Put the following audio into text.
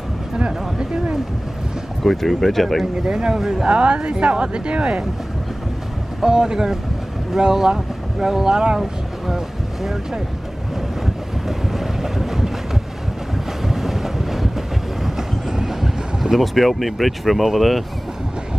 I don't know what they're doing. Going through a bridge, I think. Bring it in over there. Oh, is that what they're doing? Oh, they're going to roll that out. Well, it. But they must be opening bridge from over there.